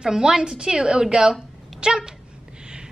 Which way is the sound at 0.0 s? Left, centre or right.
Right.